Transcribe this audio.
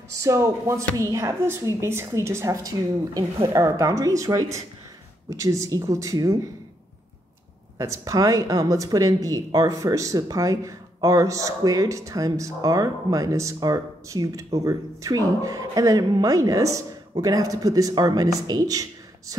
So once we have this, we basically just have to input our boundaries, right? Which is equal to, that's pi, let's put in the r first, so pi r squared times r minus r cubed over 3, and then minus, we're gonna have to put this r minus h.